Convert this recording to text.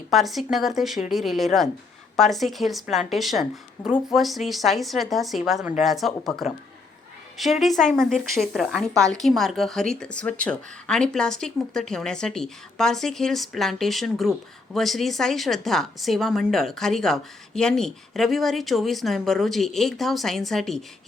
पारसिक नगर ते Shirdi relay run, Parsik hills plantation group व श्री साई श्रद्धा सेवा मंडळाचा उपक्रम. शिर्डी साई मंदिर क्षेत्र आणि पालखी मार्ग हरित, स्वच्छ आणि प्लास्टिक मुक्त ठेवण्यासाठी पारसिक hills plantation group व श्री साई श्रद्धा सेवा मंडळ खारीगाव यांनी रविवारी 24 नोव्हेंबर रोजी एक धाव साईंसाठी.